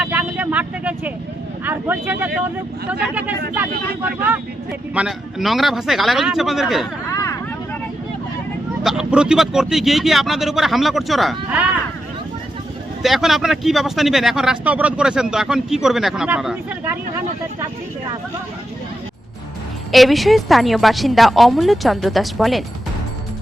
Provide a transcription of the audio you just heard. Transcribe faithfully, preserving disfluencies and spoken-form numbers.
ডাংলে মারতে গেছে আর বলছে যে তোর তোদেরকে সুতা বিক্রি করবো। মানে নোংরা ভাষায় গালাগাল দিচ্ছে আপনাদেরকে? তা প্রতিবাদ করতে গিয়ে কি আপনাদের উপরে হামলা করছে ওরা? হ্যাঁ। তো এখন আপনারা কি ব্যবস্থা নেবেন? এখন রাস্তা অবরোধ করেছেন, তো এখন কি করবেন এখন আপনারা? আমরা পুলিশের গাড়ি ওখানে চাচ্ছি আসবো। এ বিষয়ে স্থানীয় বাসিন্দা অমূল্য চন্দ্র দাস বলেন।